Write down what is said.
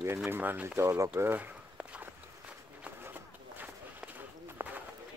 Bien, ni más ni todo lo peor.